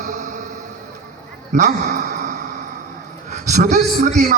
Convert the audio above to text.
না। শ্রুতি স্মৃতি।